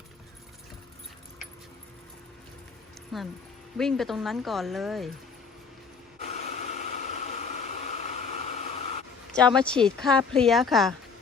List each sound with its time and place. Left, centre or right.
3.1 s speech: centre
6.1 s a sound: left
9.6 s speech: centre